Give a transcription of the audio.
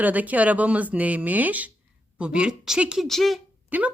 Sıradaki arabamız neymiş? Bu bir çekici. Değil mi?